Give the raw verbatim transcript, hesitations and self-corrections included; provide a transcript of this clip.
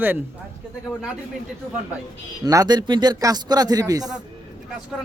আজকে দেখাবো নাদির প্রিন্টের তুফান ভাই। নাদের প্রিন্টের কাজ করা থ্রি পিস। কাজ করা।